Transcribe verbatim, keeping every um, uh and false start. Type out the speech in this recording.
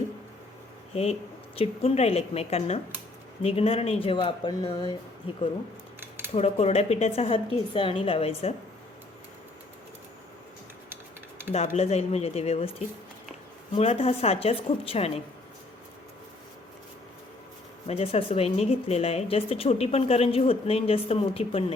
हे चिटकून राहील एकमेकांना, निघणार नाही जेव्हा आपण हे करू. थोडं कोरड्या पिठाचा हात घ्यायचा आणि लावायचा, दाबलं जाईल म्हणजे ते व्यवस्थित. मुळात हा साचाच खूप छान आहे, माझ्या सासूबाईंनी घेतलेला आहे. जास्त छोटी पण करंजी होत नाही, जास्त मोठी पण नाही.